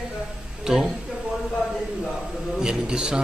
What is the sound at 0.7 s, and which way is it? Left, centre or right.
Speech, centre.